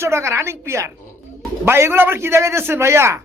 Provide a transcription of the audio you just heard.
টাকা running peer. ভাই, এগুলো আবার কি দেখা যাচ্ছেন ভাইয়া?